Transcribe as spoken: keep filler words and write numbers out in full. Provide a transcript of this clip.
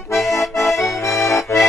(no speech)